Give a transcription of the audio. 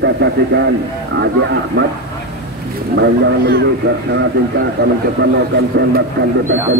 Kita saksikan Adi Ahmad main yang memiliki sangat tingkat mencoba melakukan tembakan di.